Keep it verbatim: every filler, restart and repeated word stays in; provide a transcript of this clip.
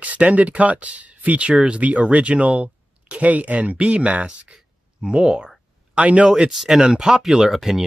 Extended cut features the original K N B mask more. I know it's an unpopular opinion.